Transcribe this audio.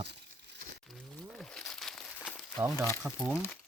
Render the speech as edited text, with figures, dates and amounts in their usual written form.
สองดอกครับผม